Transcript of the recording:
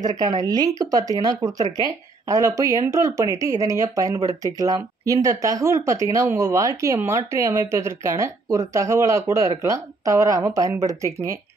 இதற்கான லிங்க் பார்த்தீங்கன்னா கொடுத்துருக்கேன். அதில் போய் என்ரோல் பண்ணிவிட்டு இதை நீங்கள் பயன்படுத்திக்கலாம். இந்த தகவல் பார்த்தீங்கன்னா உங்கள் வாழ்க்கையை மாற்றி அமைப்பதற்கான ஒரு தகவலாக கூட இருக்கலாம். தவறாமல் பயன்படுத்திக்கங்க.